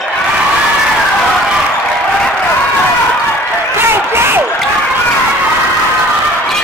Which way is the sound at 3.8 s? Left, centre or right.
Right.